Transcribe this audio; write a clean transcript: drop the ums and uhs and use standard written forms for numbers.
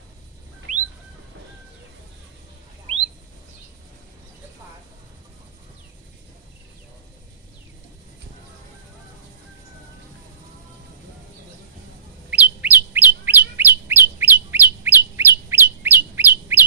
(no speech)